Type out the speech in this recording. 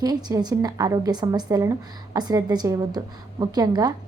చిన్న చిన్న ఆరోగ్య సమస్యలను అశ్రద్ధ చేయవద్దు. ముఖ్యంగా.